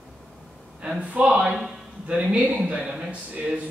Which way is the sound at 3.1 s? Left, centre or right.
Right.